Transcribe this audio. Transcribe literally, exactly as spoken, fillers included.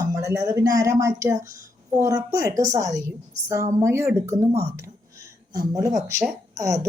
നമ്മളല്ലാതെ പിന്നെ ആരാ മാറ്റുക? ഉറപ്പായിട്ടും സാധിക്കും. സമയം എടുക്കുന്നു മാത്രം. നമ്മൾ പക്ഷെ അത്.